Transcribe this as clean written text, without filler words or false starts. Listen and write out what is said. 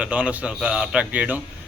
Donors attract చేయడం.